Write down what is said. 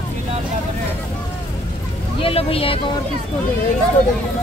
ये लो भैया, एक और किसको दे? इसको दे।